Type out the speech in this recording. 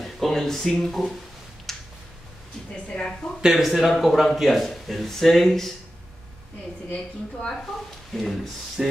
Con el 5. ¿Y tercer arco? Tercer arco branquial. El 6. ¿Sería el quinto arco? El 6.